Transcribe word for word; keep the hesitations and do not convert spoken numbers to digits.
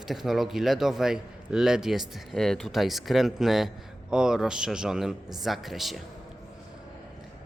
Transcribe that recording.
W technologii LEDowej L E D jest tutaj skrętny o rozszerzonym zakresie.